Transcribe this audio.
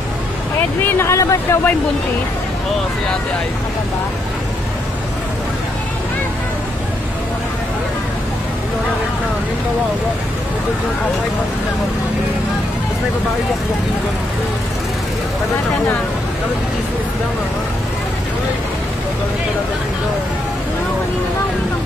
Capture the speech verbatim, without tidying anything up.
Edwin, nakalabas daw ba yung buntis? Oo, si Ate Ay. Nakababa? Lola namin, kawawa. Putol yung kamay, pati naman. Tapos may babae, wakwak yung ganito. Nasaan na? Nakikismis lang ah. Ay, gagawin talaga sila.